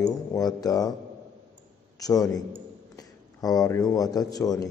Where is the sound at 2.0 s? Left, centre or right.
Centre.